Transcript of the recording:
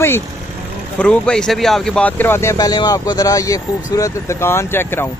भाई फरूक भाई से भी आपकी बात करवाते हैं। पहले मैं आपको ज़रा ये खूबसूरत दुकान चेक कराऊँ।